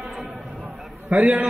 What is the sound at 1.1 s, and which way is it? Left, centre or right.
Speech, right.